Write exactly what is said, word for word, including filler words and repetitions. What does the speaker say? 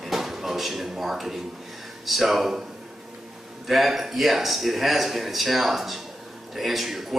And promotion and marketing. So that, yes, it has been a challenge to answer your question.